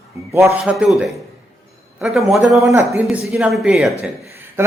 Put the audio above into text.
বর্ষাতেও দেয়। তাহলে একটা মজার ব্যাপার না, তিনটি সিজনে আপনি পেয়ে যাচ্ছেন। তাহলে।